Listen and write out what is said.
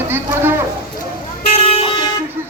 দিনমজুর, আপনি কৃষি।